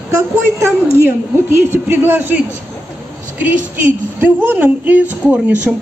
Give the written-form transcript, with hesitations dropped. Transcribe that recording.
Какой там ген? Вот если предложить скрестить с девоном или с корнишем,